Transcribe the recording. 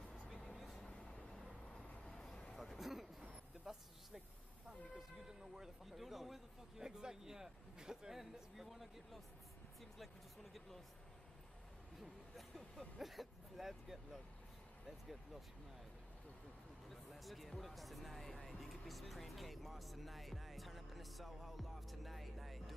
Speak English? Fuck it. The bus is just like fun because you don't know where the fuck are you going. You don't know where the fuck you're going, yeah. And Because everything's we want to get lost. It seems like we just want to get lost. Let's get lost. Let's get lost tonight. Let's get lost board a taxi. Tonight. You could be Supreme Kate Moss tonight. Turn up in the Soho loft tonight. Do